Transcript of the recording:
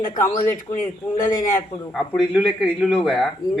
కమ్మ పెట్టుకునేది కుండలేనే అప్పుడు. అప్పుడు ఇల్లు లెక్క ఇల్లు లేవుగా.